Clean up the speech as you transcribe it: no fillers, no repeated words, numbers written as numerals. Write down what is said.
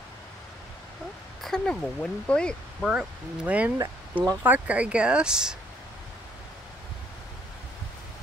Kind of a wind block, I guess.